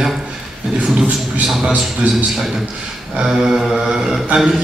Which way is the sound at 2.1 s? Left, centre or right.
Centre.